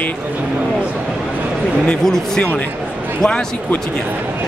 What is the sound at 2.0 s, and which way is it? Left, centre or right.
Speech, centre.